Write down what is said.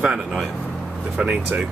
Van at night if I need to.